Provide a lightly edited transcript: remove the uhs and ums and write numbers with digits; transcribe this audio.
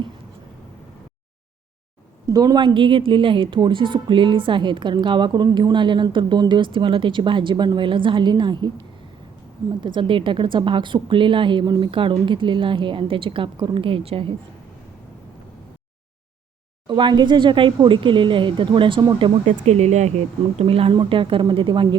2 वांगी घेतलेली आहेत, थोडीशी सुकलेलीच आहेत, कारण गावाकडून घेऊन आल्यानंतर 2 दिवस ती मला त्याची भाजी बनवायला झाली नाही. मग त्याचा देठाकडचा भाग सुकलेला आहे म्हणून मी काढून घेतलेला आहे आणि त्याचे काप करून घ्यायचे आहेत. वांग्याच्या ज्या काही फोडी केलेल्या आहेत त्या थोड्याशा मोठ्या मोठ्याच केलेल्या आहेत. मग तुम्ही लहान मोठ्या आकारामध्ये ते वांगी.